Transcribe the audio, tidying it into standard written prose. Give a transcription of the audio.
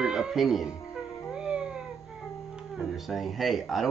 Opinion. And they're saying, hey, I don't